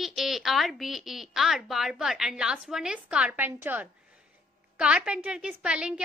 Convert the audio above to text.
BARBER, barber. And last one is carpenter. Carpenter की spelling क्या